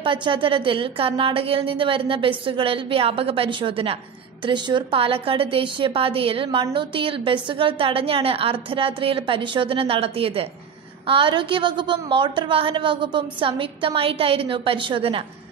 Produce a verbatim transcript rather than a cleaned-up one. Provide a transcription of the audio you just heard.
പശ്ചാത്തലത്തിൽ കർണാടകയിൽ നിന്ന് വരുന്ന ബസ്സുകളിൽ വ്യാപക പരിശോധന. തൃശൂർ പാലക്കാട് ദേശീയപാതയിൽ മണ്ണൂത്തിയിൽ ബസ്സുകൾ തടഞ്ഞാണ് അർദ്ധരാത്രിയിൽ പരിശോധന നടത്തിയത്. ആരോഗ്യവകുപ്പും മോട്ടോർ വാഹന വകുപ്പും സംയുക്തമായിട്ടായിരുന്നു പരിശോധന.